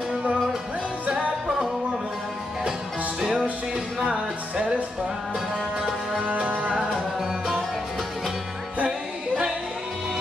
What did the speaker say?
Lord bless that poor woman, still she's not satisfied. Hey, hey.